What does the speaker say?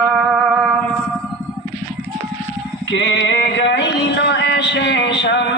কে গাইল এসে।